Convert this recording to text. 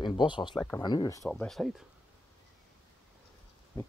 In het bos was het lekker, maar nu is het wel best heet. Ik